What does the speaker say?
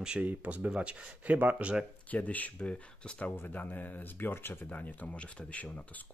Się jej pozbywać, chyba że kiedyś by zostało wydane zbiorcze wydanie, to może wtedy się na to skuszę.